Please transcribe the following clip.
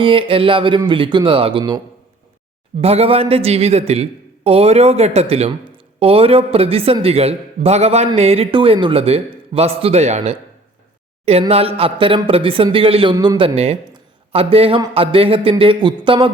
എല്ലാവരും വിളിക്കുന്നതാകുന്നു. ഭഗവാന്റെ ജീവിതത്തിൽ ഓരോ ഘട്ടത്തിലും ഓരോ പ്രതിസന്ധികൾ ഭഗവാൻ നേരിട്ടു എന്നുള്ളത് വസ്തുതയാണ്. എന്നാൽ അത്തരം പ്രതിസന്ധികളിലൊന്നും തന്നെ അദ്ദേഹം അദ്ദേഹത്തിന്റെ ഉത്തമ